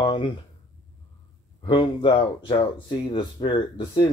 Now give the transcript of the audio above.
On whom thou shalt see the Spirit descending.